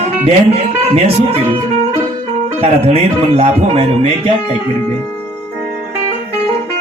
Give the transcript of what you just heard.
બેન, મેં શું કર્યું? તારા ધણી મને લાફો માર્યો, મેં ક્યાં કઈ કર્યું બેન?